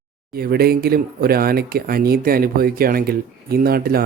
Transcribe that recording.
എവിടെയെങ്കിലും ഒരു ആനയ്ക്ക് അനീതി അനുഭവിക്കുകയാണെങ്കിൽ ഈ നാട്ടിൽ.